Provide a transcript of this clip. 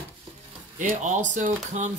It also comes